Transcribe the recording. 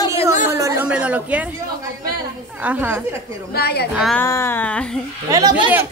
El hombre no lo quiere. Ajá. Vaya. Ah. Mire.